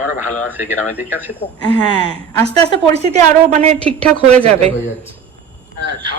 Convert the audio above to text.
আমরা ভালো আছি, গ্রামের দিকে আছি তো। হ্যাঁ, আস্তে আস্তে পরিস্থিতি আরো মানে ঠিকঠাক হয়ে যাবে। হয়ে যাচ্ছে। হ্যাঁ।